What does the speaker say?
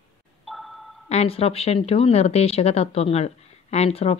Answer option 2, നിർദ്ദേശക തത്വങ്ങൾ. Answer.